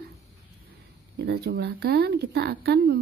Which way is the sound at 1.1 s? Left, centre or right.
Right.